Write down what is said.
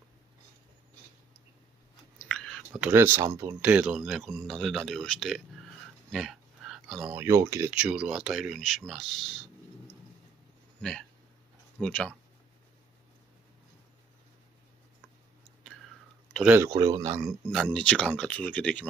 とりあえず3分程度のね、このなでなでをして、ね、容器でチュールを与えるようにします。ね、むーちゃん。とりあえずこれを何日間か続けていきます。